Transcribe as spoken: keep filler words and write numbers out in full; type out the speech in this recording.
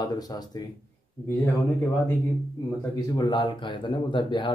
बहादुर शास्त्री। विजय होने के बाद ही कि मतलब किसी को लाल कहा जाता है ना, बोलता है बिहार।